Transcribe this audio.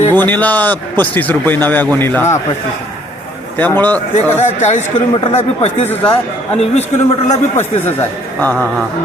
गोणीला 35 रुपये नव्या गोणीला. हा, 35. त्यामुळं ते कसं आहे, 40 किलोमीटरला बी 35च आहे आणि 20 किलोमीटरला बी 35च आहे. हां हां हां.